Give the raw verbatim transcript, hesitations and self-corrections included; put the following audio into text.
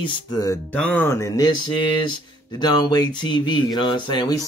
The Don, and this is the Don Way T V, you know what I'm saying? We